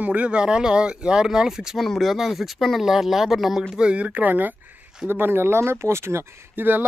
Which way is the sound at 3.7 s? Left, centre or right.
Centre.